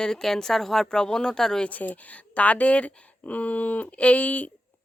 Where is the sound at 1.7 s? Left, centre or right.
Left.